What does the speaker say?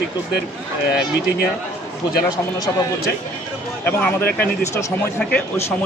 শিক্ষকদের মিটিংয়ে উপজেলা সমন্বয় সভা পর্যায়ে এবং আমাদের একটা নির্দিষ্ট সময় থাকে, ওই সময়।